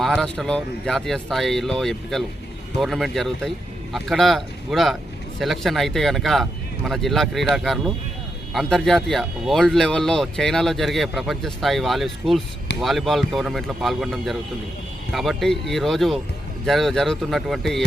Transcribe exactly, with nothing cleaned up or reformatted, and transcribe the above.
మహారాష్ట్రలో జాతీయ స్థాయిలో ఎంపికలు టోర్నమెంట్ జరుగుతాయి. అక్కడ కూడా సెలక్షన్ అయితే కనుక మన జిల్లా క్రీడాకారులు అంతర్జాతీయ వరల్డ్ లెవెల్లో చైనాలో జరిగే ప్రపంచ స్థాయి వాలీ స్కూల్స్ వాలీబాల్ టోర్నమెంట్లో పాల్గొనడం జరుగుతుంది. కాబట్టి ఈరోజు జరు జరుగుతున్నటువంటి.